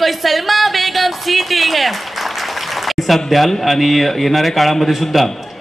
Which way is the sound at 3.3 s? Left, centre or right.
Centre.